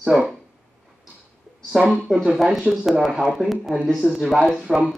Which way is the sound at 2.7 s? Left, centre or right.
Right.